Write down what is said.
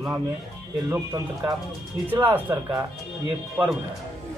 चुनाव में ये लोकतंत्र का निचला स्तर का ये पर्व है।